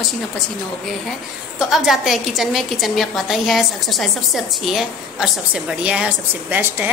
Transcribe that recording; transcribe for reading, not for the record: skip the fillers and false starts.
पसीना पसीना हो गए हैं। तो अब जाते हैं किचन में। किचन में आपको पता ही है एक्सरसाइज सबसे अच्छी है और सबसे बढ़िया है और सबसे बेस्ट है।